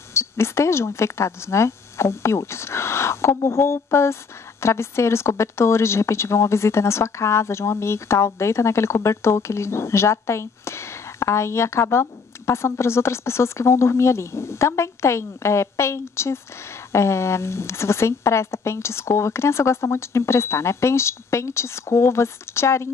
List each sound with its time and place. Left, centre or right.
0.1 s speech: left